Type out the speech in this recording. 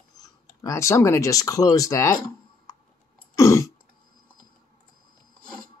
Alright, so I'm going to just close that.